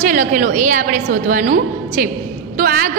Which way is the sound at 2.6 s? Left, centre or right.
Right.